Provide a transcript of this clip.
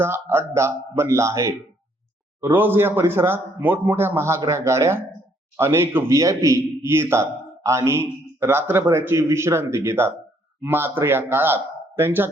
अड्डा बनला आहे. रोज या परिसरात मोठमोठ्या महागड्या गाड्या, अनेक VIP येतात आणि रात्रभराची विश्रांती घेतात. मात्र या काळात त्यांच्या.